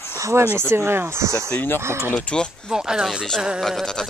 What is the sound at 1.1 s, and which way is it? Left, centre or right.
Speech, right.